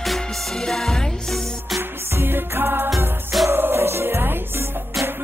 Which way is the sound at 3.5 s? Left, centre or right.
Right.